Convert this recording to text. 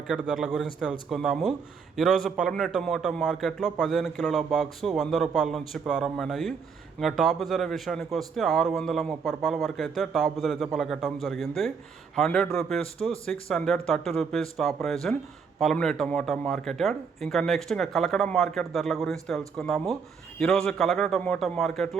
Market ధరల గురించి తెలుసుకుందాము. ఈరోజు పలమనేరు టమోటా మార్కెట్లో 15 కిలోల బాక్సు 100 రూపాయల నుంచి ప్రారంభమైనాయి. ఇంకా టాప్ ధర విషయానికి వస్తే 630 రూపాయల వరకు అయితే టాప్ ధర అయితే పలకటం జరిగింది. ₹100 to ₹630 top price in Palamaner tomato market yard. ఇంకా నెక్స్ట్ ఇంకా కలకడ మార్కెట్ ధరల గురించి తెలుసుకుందాము. ఈరోజు కలకడ టమోటా మార్కెట్లో.